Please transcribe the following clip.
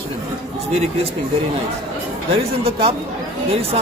Shrimp. It's very crispy, very nice. There is in the cup, there is some.